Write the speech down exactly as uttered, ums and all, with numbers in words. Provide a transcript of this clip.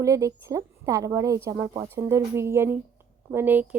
খুলে দেখছিলাম। তারপরে এই যে আমার পছন্দের বিরিয়ানি মানে।